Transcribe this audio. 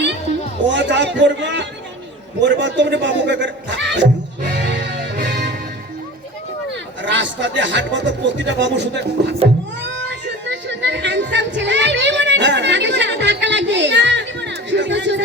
ও যা পড়বা পড়বা তো মানে বাবু কাকার রাস্তা দিয়ে হাঁটবা তো প্রতিটা বাবুর সাথে। ও সুন্দর সুন্দর হ্যান্ডসাম ছেলে যাবে, তাদের সাথে ধাক্কা লাগে। সুন্দর সুন্দর।